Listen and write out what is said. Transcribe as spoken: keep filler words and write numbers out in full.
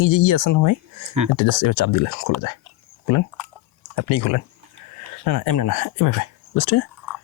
এই যে ই আছে না ভাই, এটা জাস্ট এবার চাপ দিলে খোলা যায়। খুলেন, আপনিই খুলেন। না না, এমনি না, এভাবে জাস্ট।